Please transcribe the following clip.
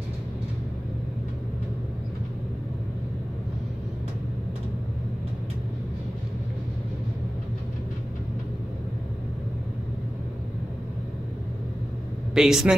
Basement.